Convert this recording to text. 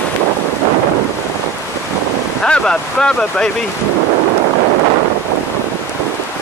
Hubba bubba, baby.